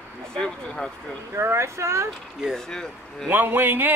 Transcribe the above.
You shit with the hospital. You all right, Sean? Yeah. One wing in.